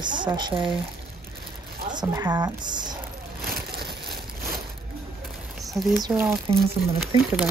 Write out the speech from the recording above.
Sachet, some hats. So these are all things I'm going to think about.